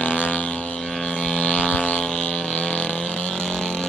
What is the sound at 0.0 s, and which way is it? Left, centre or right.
Vehicle, left.